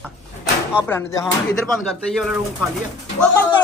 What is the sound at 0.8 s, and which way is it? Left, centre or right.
A man's voice, centre.